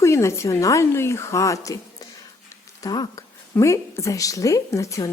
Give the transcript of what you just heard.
Національної хати. Так, ми зайшли в національну.